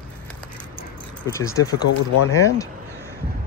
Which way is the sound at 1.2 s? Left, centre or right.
Centre.